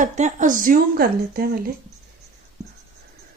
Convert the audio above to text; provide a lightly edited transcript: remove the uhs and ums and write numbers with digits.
करते हैं, अज्यूम कर लेते हैं पहले।